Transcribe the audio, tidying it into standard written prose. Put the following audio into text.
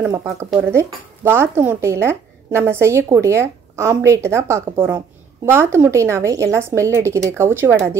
நம்ம பார்க்க போகிறது வாத்து முட்டையில் நம்ம செய்யக்கூடிய ஆம்லேட்டு தான் பார்க்க போகிறோம். வாத்து முட்டைனாவே எல்லாம் ஸ்மெல் அடிக்குது, கவுச்சி வாடை.